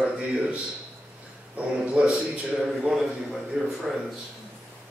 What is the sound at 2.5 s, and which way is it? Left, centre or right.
A man's voice, centre.